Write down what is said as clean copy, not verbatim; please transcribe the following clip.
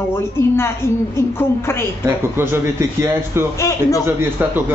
Noi in concreto. Ecco, cosa avete chiesto e cosa vi è stato